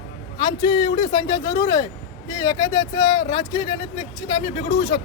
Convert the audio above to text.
आमची एवढी संख्या जरूर आहे की एखाद्याचं राजकीय गणित निश्चित आम्ही बिघडवू शकतो.